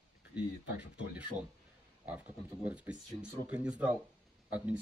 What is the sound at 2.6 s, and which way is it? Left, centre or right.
Speech, centre.